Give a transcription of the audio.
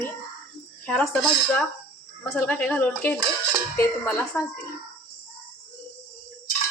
ह्या रस्सा भाजीचा मसाला काय काय घालून केले ते तुम्हाला सांगते.